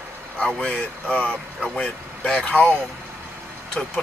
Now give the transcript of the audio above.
I went back home to put.